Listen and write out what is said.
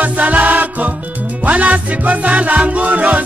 Kosa lako wala si kosa langu.